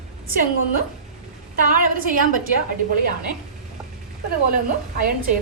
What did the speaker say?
ചെങ്ങൊന്ന് താഴെ വരെ ചെയ്യാൻ പറ്റിയ അടിപൊളിയാണ്. ഇതുപോലെ ഒന്ന് അയൺ ചെയ്ത്.